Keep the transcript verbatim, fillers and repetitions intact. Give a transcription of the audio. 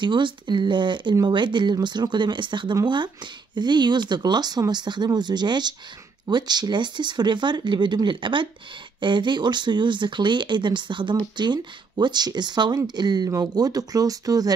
Used، المواد اللي المصريين القدماء استخدموها. They used glass، هم استخدموا الزجاج، which lasts forever، اللي بيدوم للأبد. Uh, they also used clay، أيضا استخدموا الطين، which is found، الموجود، close to the.